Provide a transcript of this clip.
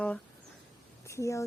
เที่ยว